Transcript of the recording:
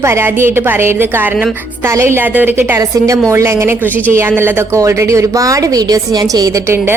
പരാതിയായിട്ട് പറയരുത്. കാരണം സ്ഥലമില്ലാത്തവർക്ക് ടെറസിന്റെ മുകളിൽ എങ്ങനെ കൃഷി ചെയ്യാന്നുള്ളതൊക്കെ ഓൾറെഡി ഒരുപാട് വീഡിയോസ് ഞാൻ ചെയ്തിട്ടുണ്ട്.